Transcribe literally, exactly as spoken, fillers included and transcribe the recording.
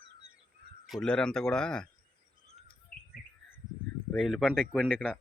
కొల్లేరు అంతా కూడా రైలు పంట ఎక్కువండి ఇక్కడ.